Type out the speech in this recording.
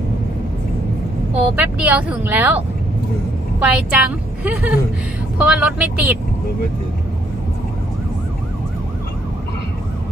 โอ้แป๊บเดียวถึงแล้ว ไวจัง เพราะว่ารถไม่ติด รถไม่ติด。